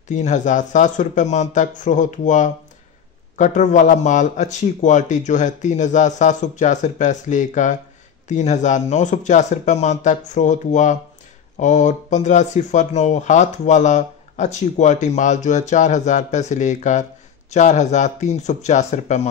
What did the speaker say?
3700 रुपये मान तक फ़रोख्त हुआ। कटर वाला माल अच्छी क्वालिटी जो है 3750 रुपये से लेकर 3950 रुपये मान तक फ़रोख्त हुआ। और 1509 हाथ वाला अच्छी क्वालिटी माल जो है 4000 रुपये से लेकर 4350 रुपये।